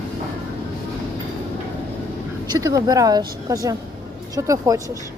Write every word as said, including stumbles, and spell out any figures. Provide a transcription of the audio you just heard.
Що ти вибираєш? Кажи, що ти хочеш?